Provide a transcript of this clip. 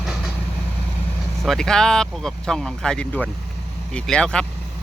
สวัสดีครับพบกับช่องหนองคายดินด่วน อีกแล้วครับ